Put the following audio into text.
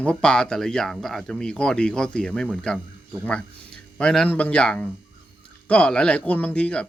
เพราะปลาแต่ละอย่างก็อาจจะมีข้อดีข้อเสียไม่เหมือนกันถูกไหมเพราะฉะนั้นบางอย่าง ก็หลาย ๆ คนบางทีก็